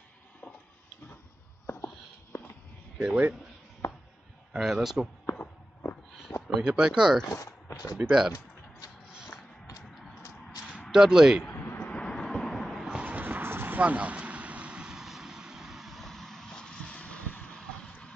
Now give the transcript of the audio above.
Okay, wait. All right, let's go. Don't get hit by a car. That'd be bad. Dudley! Come on now.